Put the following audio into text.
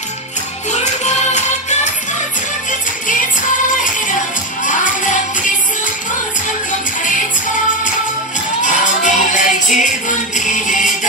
पूर्व आकाशमा चम्केछ हेर, बालक येशूको जन्म भएछ। हामीलाई जीवन दिने।